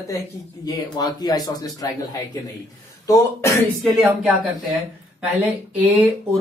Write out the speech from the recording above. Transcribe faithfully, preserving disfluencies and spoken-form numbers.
हैं कि ये वाकई आइसोसेलेस ट्रायंगल है कि नहीं। तो इसके लिए हम क्या करते हैं, पहले ए और।